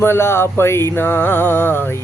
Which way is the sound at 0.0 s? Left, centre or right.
Left.